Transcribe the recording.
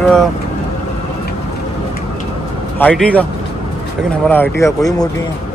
High tea का, लेकिन हमारा हाई टी का कोई मूड नहीं है।